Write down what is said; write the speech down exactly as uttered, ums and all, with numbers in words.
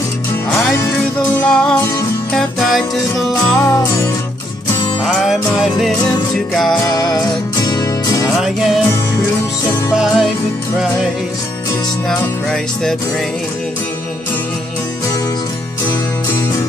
I through the law have died to the law, I might live to God. I am crucified with Christ, it's now Christ that reigns.